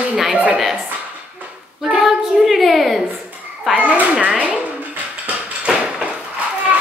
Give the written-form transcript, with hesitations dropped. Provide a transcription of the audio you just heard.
For this. Look at how cute it is. $5.99?